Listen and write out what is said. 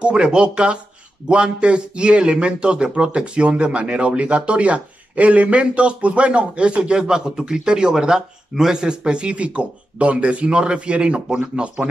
Cubrebocas, guantes y elementos de protección de manera obligatoria. Elementos, pues bueno, eso ya es bajo tu criterio, ¿verdad? No es específico, donde sí nos refiere y nos pone